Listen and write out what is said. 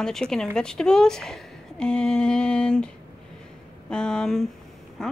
The chicken and vegetables, and I